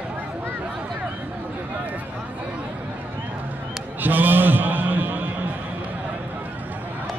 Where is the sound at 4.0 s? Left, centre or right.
Right.